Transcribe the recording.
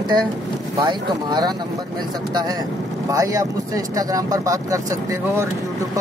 है भाई तुम्हारा नंबर मिल सकता है? भाई आप मुझसे इंस्टाग्राम पर बात कर सकते हो और यूट्यूब पर।